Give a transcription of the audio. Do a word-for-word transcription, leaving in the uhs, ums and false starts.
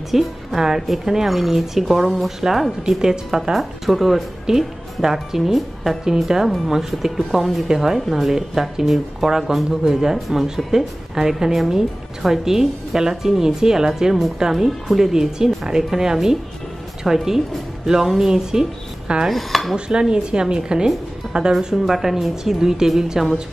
আর এখানে আমি নিয়েছি গরম মশলা, দুটি তেজপাতা, ছোট একটি দারচিনি। দারচিনিটা মাংসতে একটু কম দিতে হয়, নাহলে দারচিনির কড়া গন্ধ হয়ে যায় মাংসতে। আর এখানে আমি ছয়টি এলাচি নিয়েছি, এলাচের মুখটা আমি খুলে দিয়েছি। আর এখানে আমি ছয়টি লং নিয়েছি। আর মশলা নিয়েছি আমি এখানে আদা রসুন বাটা নিয়েছি দুই টেবিল চামচ।